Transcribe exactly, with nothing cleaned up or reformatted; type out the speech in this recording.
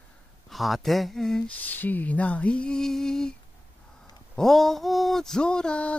果てしない大空。